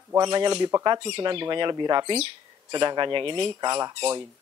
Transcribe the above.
Warnanya lebih pekat, susunan bunganya lebih rapi, sedangkan yang ini kalah poin.